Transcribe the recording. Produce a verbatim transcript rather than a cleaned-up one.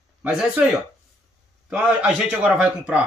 Mas é isso aí, ó. Então a, a gente agora vai comprar.